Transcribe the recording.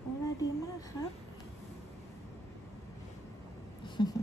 ดูแลดีมากครับ